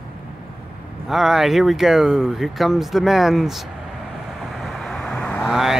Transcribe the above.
All right, here we go. Here comes the men's. All right.